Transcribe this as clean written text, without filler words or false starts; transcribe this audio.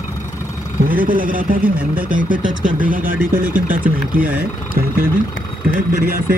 मेरे को लग रहा था कि महेंद्र कहीं पे टच कर देगा गाड़ी को, लेकिन टच नहीं किया है कहीं पे भी। बहुत बढ़िया से।